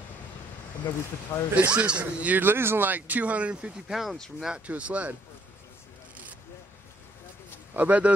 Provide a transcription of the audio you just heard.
And then we put tires. It's just, you're losing like 250 pounds from that to a sled. I bet those.